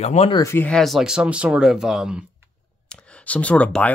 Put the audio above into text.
I wonder if he has like some sort of bio.